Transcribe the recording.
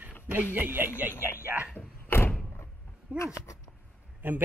Ja, ja, ja, ja, ja, ja. Ja. En.